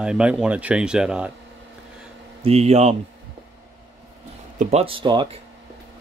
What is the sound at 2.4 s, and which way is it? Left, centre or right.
Speech, right.